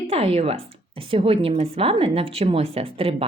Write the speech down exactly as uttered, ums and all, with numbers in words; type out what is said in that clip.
Вітаю вас! Сьогодні ми з вами навчимося стрибати.